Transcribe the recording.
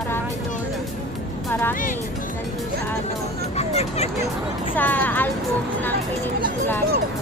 Marami doon. Marami nandun sa ano, sa album ng Peninsula.